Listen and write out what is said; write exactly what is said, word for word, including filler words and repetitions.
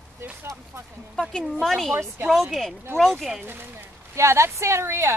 There's something fucking in Fucking money. Brogan. No, Brogan. Yeah, that's Santeria.